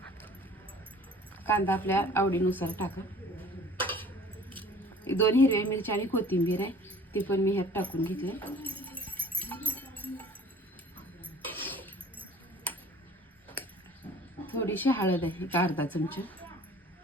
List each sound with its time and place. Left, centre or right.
1.5 s speech: centre
5.1 s speech: centre
8.7 s a sound: centre
9.1 s sheep: centre
9.4 s sheep: centre
11.6 s a sound: centre
14.4 s speech: centre